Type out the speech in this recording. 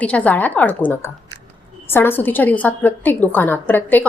जाळ्यात अडकू नका. सणासुदीच्या दिवसात प्रत्येक दुकानात, प्रत्येक